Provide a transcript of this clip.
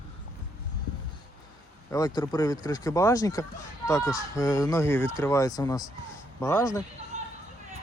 Електропривід кришки багажника. Також ноги відкривається у нас багажник.